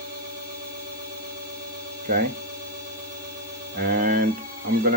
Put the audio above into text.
Okay, and I'm going